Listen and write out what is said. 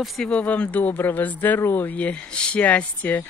Всего вам доброго, здоровья, счастья.